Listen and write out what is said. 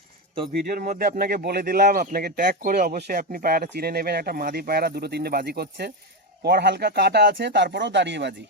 তো ভিডিওর মধ্যে আপনাকে বলে দিলাম, আপনাকে ট্যাগ করে অবশ্যই আপনি পায়রাটা চিনে নেবেন। একটা মাদি পায়রা দুটো তিনটে বাজি করছে, পর হালকা কাটা আছে, তারপরেও দাঁড়িয়ে বাজি।